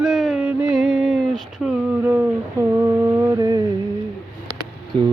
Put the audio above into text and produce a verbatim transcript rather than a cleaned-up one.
নিষ্ঠুর করে।